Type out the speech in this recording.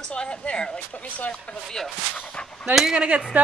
So I have there, like put me so I have a view. No, you're gonna get stuck.